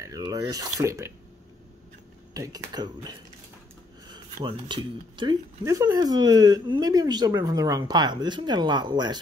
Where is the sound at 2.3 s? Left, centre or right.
Centre.